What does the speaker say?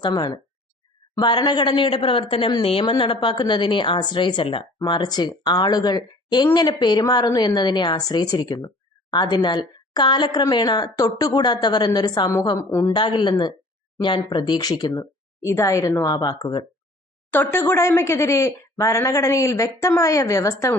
മാണ്. ഭരണഘടനയുടെ പ്രവർത്തനം നിയമം നടപ്പാക്കുന്നതിനെ ആശ്രയിച്ചല്ല, മറിച്ച് ആളുകൾ എങ്ങനെ പെരുമാറുന്നു എന്നതിനെ ആശ്രയിച്ചിരിക്കുന്നു. അതിനാൽ കാലക്രമേണ തൊട്ടുകൂടാത്തവർ എന്നൊരു സമൂഹം ഉണ്ടാകില്ലെന്ന് ഞാൻ പ്രതീക്ഷിക്കുന്നു. ഇതായിരുന്നു ആ വാക്കുകൾ. തൊട്ടുകൂടായ്മയ്ക്കെതിരെ ഭരണഘടനയിൽ വ്യക്തമായ വ്യവസ്ഥ.